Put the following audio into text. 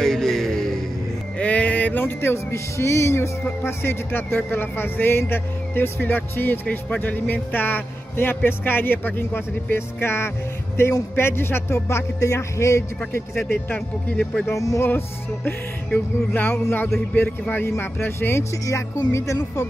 Baile. É, onde tem os bichinhos, passeio de trator pela fazenda, tem os filhotinhos que a gente pode alimentar, tem a pescaria para quem gosta de pescar, tem um pé de jatobá que tem a rede para quem quiser deitar um pouquinho depois do almoço, o Naldo Ribeiro que vai animar pra gente, e a comida no fogo.